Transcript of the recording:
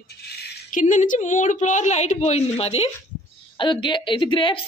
కింద నుంచి 3 ఫ్లోర్లు హైట్ పోయింది మాది. అది ఇది గ్రేప్స్.